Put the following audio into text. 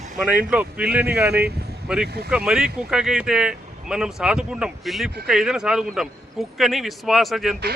మన ఇంట్లో పిల్లిని కానీ మరి కుక్కకైతే మనం సాదుకుంటాం, పిల్లి కుక్క ఏదైనా సాదుకుంటాం. కుక్కని విశ్వాస జంతువు.